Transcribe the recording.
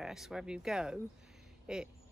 Wherever you go, it